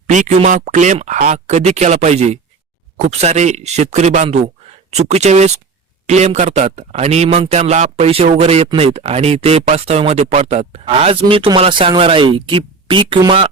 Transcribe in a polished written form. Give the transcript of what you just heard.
पीक विमा क्लेम हा कधी केला पाहिजे? खूप सारे शेतकरी बांधव चुकीच्या वेळेस क्लेम करतात आणि मग त्यांना पैसे वगैरे येत नाहीत आणि ते पस्ताव्यामध्ये पडतात. आज मी तुम्हाला सांगणार आहे की पीक विमा.